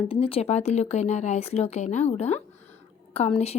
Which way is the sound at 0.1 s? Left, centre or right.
Left.